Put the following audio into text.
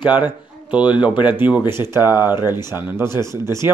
Todo el operativo que se está realizando. Entonces, decíamos.